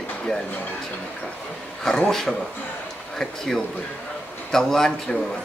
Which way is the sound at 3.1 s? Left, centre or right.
Centre.